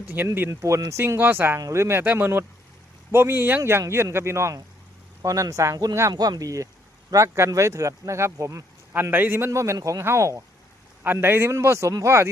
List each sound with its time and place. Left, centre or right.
0.2 s speech: right
0.6 s speech: right
1.5 s speech: right
6.1 s speech: right
8.9 s speech: right
9.5 s speech: right
10.0 s speech: right
11.0 s speech: right